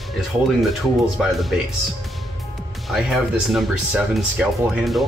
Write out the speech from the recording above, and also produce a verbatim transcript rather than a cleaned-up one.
is holding the tools by the base. I have this number seven scalpel handle.